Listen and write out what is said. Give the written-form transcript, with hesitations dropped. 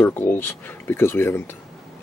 Circles because we haven't.